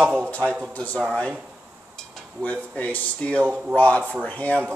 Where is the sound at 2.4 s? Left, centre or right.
Centre.